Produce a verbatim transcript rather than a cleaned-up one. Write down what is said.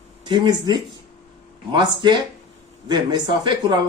Temizlik, maske ve mesafe kuralları.